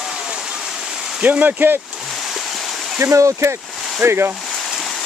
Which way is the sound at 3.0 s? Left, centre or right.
Right.